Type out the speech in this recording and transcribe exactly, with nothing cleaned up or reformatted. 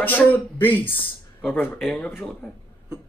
Ultra Beast. Go press A on your controller back.